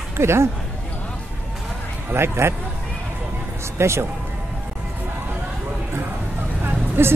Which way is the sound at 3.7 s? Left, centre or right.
Right.